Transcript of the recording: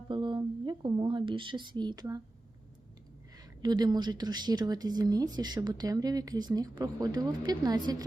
Якомога більше світла. Люди можуть розширювати зіниці, щоб у темряві крізь них проходило в 15